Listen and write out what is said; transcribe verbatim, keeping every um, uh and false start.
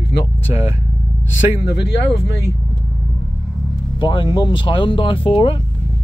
You've not uh, seen the video of me buying Mum's Hyundai for her.